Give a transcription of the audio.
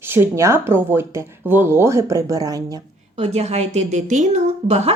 Щодня проводьте вологе прибирання. Одягайте дитину багато.